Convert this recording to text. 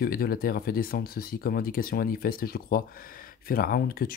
Et de la terre a fait descendre ceci comme indication manifeste, je crois, Pharaon, que tu